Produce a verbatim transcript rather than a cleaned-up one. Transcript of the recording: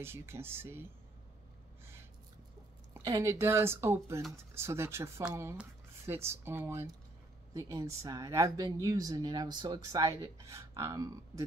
As you can see. And it does open so that your phone fits on the inside. I've been using it. I was so excited. Um, the